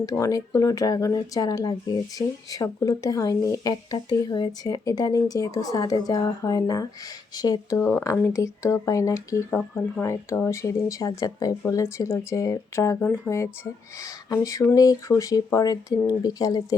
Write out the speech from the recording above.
কিন্তু অনেকগুলো ড্রাগনের চারা লাগিয়েছি, সবগুলোতে হয়নি, একটাতেই হয়েছে। ইদানিং যেহেতু ছাদে যাওয়া হয় না, সেহেতু আমি দেখতেও পাই না কি কখন হয়। তো সেদিন সাজ্জাদ ভাই বলেছিল যে ড্রাগন হয়েছে, আমি শুনেই খুশি। পরের দিন বিকালে।